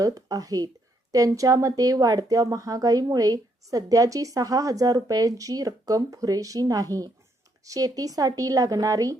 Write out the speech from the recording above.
आहेत. त्यांच्या मते वाढत्या महागाईमुळे सध्याची 6,000 रुपयांची रक्कम पुरेशी नाही. शेतीसाठी लागणारी.